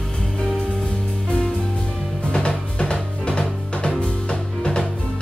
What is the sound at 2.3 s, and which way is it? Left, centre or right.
Music, left.